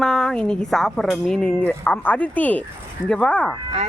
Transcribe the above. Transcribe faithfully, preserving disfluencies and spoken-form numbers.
இன்னைக்கு சாப்பிட்ற மீன் இங்கே. அதித்தி, இங்கே வா.